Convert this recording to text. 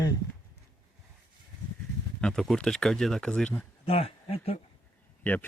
А то курточка в деда козирна. Да, это Я б.